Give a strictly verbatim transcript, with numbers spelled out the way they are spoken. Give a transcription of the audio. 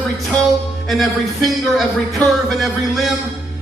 Every toe and every finger, every curve and every limb.